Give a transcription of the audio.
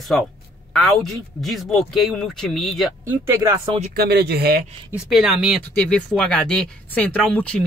Pessoal, Audi, desbloqueio multimídia, integração de câmera de ré, espelhamento, TV Full HD, central multimídia.